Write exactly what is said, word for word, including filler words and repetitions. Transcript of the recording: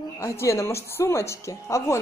А где она? Может, в сумочке? А вон.